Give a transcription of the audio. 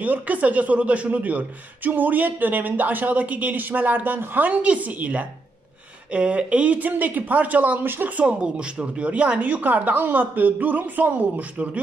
Diyor? Kısaca soruda şunu diyor. Cumhuriyet döneminde aşağıdaki gelişmelerden hangisi ile eğitimdeki parçalanmışlık son bulmuştur diyor. Yani yukarıda anlattığı durum son bulmuştur diyor.